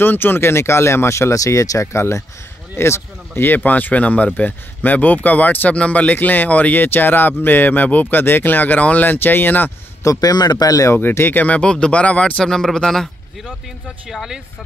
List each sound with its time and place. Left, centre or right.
0.0 s speech: left
10.0 s a man's voice: left
11.0 s speech: left
11.4 s a man's voice: left; by 13.6 s centre
14.0 s speech: centre